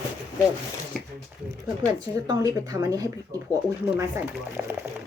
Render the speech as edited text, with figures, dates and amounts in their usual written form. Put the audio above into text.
เดี๋ยว เพื่อนๆฉันจะต้องรีบไปทำอันนี้ให้อีผัวอุ้ยมือไม้สั่น